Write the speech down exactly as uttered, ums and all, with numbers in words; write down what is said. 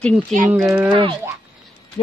จริงๆเลย